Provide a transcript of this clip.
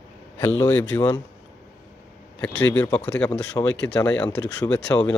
Hello everyone, factory রিভিউর পক্ষ থেকে আপনাদের সবাইকে জানাই আন্তরিক শুভেচ্ছা ও অভিনন্দন।